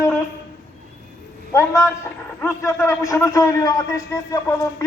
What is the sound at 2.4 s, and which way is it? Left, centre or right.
A man's voice, centre.